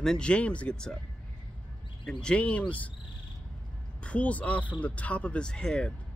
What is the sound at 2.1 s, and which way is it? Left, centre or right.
Speech, centre.